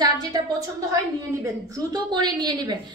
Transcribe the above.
যার যেটা পছন্দ হয় নিয়ে নেবেন, দ্রুত করে নিয়ে নেবেন।